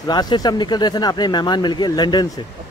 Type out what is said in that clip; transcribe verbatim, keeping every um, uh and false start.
रास्ते से हम निकल रहे थे ना, अपने मेहमान मिल गए लंदन से।